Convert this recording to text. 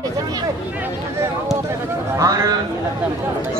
और।